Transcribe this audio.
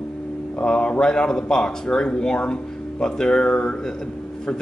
Right out of the box, very warm, but they're, for